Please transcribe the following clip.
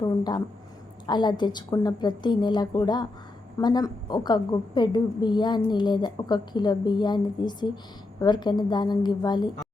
ఉంటాం. అలా తెచ్చుకున్న ప్రతి నెల కూడా మనం ఒక గుప్పెడు బియ్యాన్ని లేదా ఒక కిలో బియ్యాన్ని తీసి ఎవరికైనా దానంగా ఇవ్వాలి.